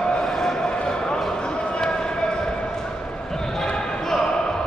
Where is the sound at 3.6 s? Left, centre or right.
Centre.